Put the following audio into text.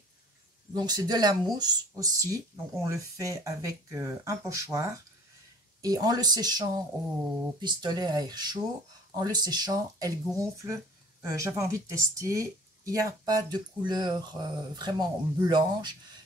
Donc c'est de la mousse aussi. Donc on le fait avec un pochoir. Et en le séchant au pistolet à air chaud, en le séchant, elle gonfle. J'avais envie de tester. Il n'y a pas de couleur vraiment blanche.